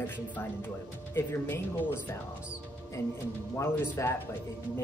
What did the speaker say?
Actually find enjoyable. If your main goal is fat loss and you want to lose fat, but it may